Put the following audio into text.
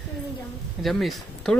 જમીશ થોડું.